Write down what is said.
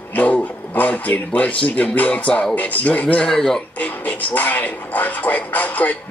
No bucket, but she can be on top. There you go. Big bitch riding, earthquake, earthquake.